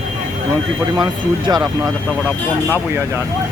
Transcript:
এবং কি পরিমাণ স্রোত যার আপনারা দেখতা পাররা, বন্যা বইয়া যার।